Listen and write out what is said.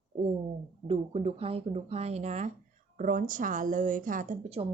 โอ้ดูคุณดูไพ่คุณดูไพ่นะ ร้อนฉ่าเลยค่ะท่านผู้ชม